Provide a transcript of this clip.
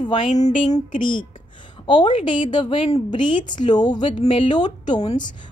Winding creek. All day the wind breathes low with mellowed tones.